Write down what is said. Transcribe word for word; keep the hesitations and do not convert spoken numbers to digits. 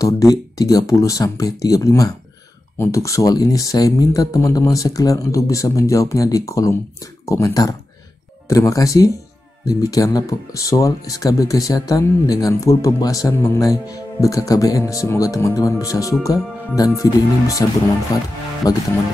D tiga puluh sampai tiga puluh lima. Untuk soal ini saya minta teman-teman sekalian untuk bisa menjawabnya di kolom komentar. Terima kasih. Demikianlah soal S K B Kesehatan dengan full pembahasan mengenai B K K B N. Semoga teman-teman bisa suka dan video ini bisa bermanfaat bagi teman-teman.